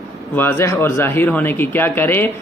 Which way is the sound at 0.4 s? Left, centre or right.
Centre.